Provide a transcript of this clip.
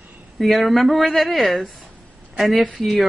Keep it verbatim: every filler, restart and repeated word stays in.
You gotta remember where that is. And if you're